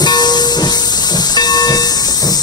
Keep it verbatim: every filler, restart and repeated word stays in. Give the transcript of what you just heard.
(no speech)